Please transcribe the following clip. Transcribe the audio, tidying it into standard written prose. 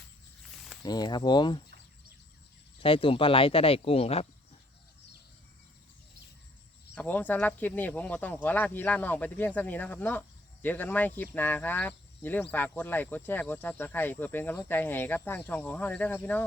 นี่ครับผม ใช้ตุ่มปลาไหลจะได้กุ้งครับ ครับผมสำหรับคลิปนี้ผมก็ต้องขอลาพี่ลาน้องไปแต่เพียงส่ำนี้นะครับเนาะเจอกันใหม่คลิปหน้าครับ อย่าลืมฝากกดไลค์กดแชร์กด subscribe เพื่อเป็นกำลังใจให้กับทางช่องของเฮาด้วยนะครับพี่น้อง